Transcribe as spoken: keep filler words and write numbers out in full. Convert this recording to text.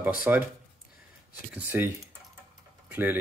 By side, so you can see clearly.